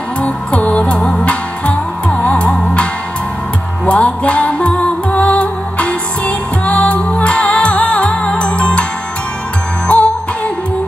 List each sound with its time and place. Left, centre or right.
0.2 s music: left
9.9 s music: left